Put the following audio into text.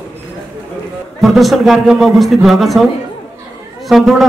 प्रदर्शन कार्यक्रममा उपस्थित भएका छौँ। सम्पूर्ण।